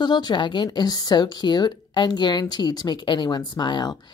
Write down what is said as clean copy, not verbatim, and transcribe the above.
Little dragon is so cute and guaranteed to make anyone smile.